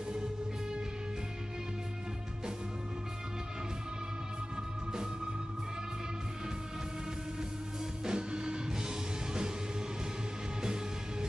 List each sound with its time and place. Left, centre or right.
8.0 s music: right
10.6 s music: centre